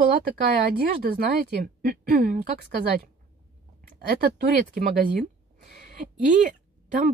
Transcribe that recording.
Была такая одежда, знаете, как сказать, это турецкий магазин. И там